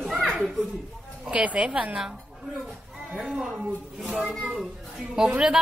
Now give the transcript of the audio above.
给谁分呢？我不知道。